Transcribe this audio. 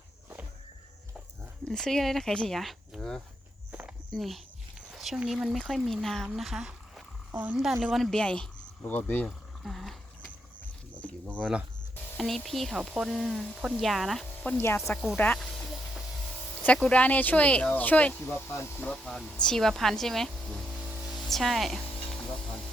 ซื้ออะไรนะใครจะยะ เออ นี่ ช่วงนี้มันไม่ค่อยมีน้ำนะคะ อ๋อนั่นดานเรียกว่าเบียร์ แล้วก็เบี้ย อ่า แล้วก็ละ อันนี้พี่เขาพ่นยานะพ่นยาซากุระซากุระเนี่ยช่วย ชีวพันธุ์ชีวพันธุ์ ชีวพันธุ์ใช่ไหม ใช่ ชีวพันธุ์。